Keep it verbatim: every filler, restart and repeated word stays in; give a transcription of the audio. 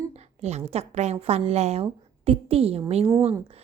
หลังจากแปรงฟันแล้ว ติ๊ตี้ยังไม่ง่วง